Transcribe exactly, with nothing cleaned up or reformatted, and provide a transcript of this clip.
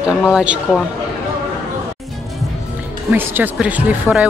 Это молочко. Мы сейчас пришли в Forever.